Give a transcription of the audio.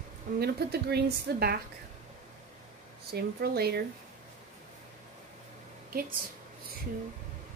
I'm gonna put the greens to the back. Same for later. Get to.